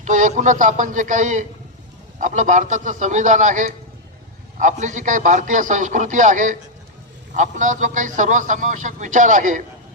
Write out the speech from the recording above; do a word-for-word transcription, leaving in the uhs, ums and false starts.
तो एकूणच आपण जे काही आपलं भारताचं संविधान आहे, आपली जी काही भारतीय संस्कृती आहे, आपला जो काही सर्वसमावेशक विचार आहे.